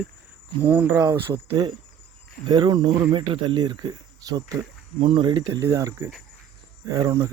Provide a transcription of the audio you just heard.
மூன்றாவது சொத்து வெறும் 100 மீட்டர் தள்ளி இருக்குது. சொத்து 300 அடி தள்ளி தான் இருக்குது, வேறு ஒன்றும்.